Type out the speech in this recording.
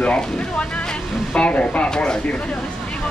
哦，包500块内底。